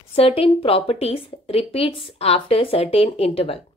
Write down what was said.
Certain properties repeats after certain interval.